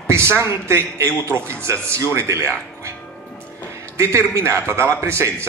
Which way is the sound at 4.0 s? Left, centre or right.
Right.